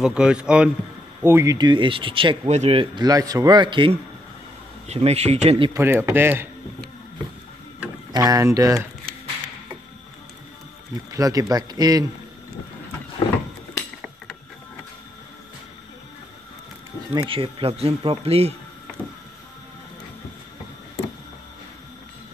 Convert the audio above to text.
Goes on. All you do is to check whether the lights are working. So make sure you gently put it up there and you plug it back in. So make sure it plugs in properly.